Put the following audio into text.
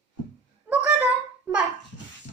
Bu kadar. Bak.